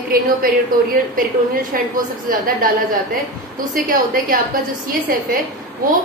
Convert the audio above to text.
Cranio peritoneal shunt वो सबसे ज्यादा डाला जाता है। तो उससे क्या होता है कि आपका जो CSF है वो